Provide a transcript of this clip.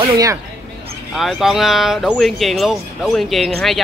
Luôn nha. Rồi con đổ nguyên chuyền luôn, đổ nguyên chuyền.